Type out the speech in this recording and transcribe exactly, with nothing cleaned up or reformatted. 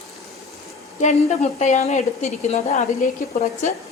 രണ്ട് മുട്ടയാണ് എടുത്തിരിക്കുന്നത്. അതിലേക്ക് കുറച്ച്